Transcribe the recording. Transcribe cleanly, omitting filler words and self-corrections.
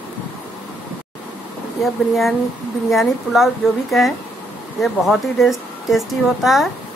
यह बिरयानी पुलाव जो भी कहें, ये बहुत ही टेस्टी होता है।